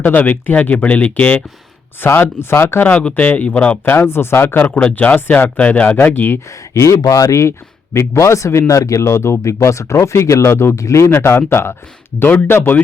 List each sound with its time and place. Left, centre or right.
0.0 s speech: left
2.1 s speech: left
2.8 s speech: centre
3.8 s speech: left
4.7 s speech: centre; by 6.4 s left
6.7 s speech: left
10.8 s speech: left
11.1 s speech: left